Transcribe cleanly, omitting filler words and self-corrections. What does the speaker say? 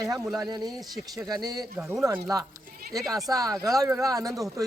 ह्या मुलांनी आणि शिक्षकांनी घडवून आणला. एक असा आगळा वेगळा आनंद होतो.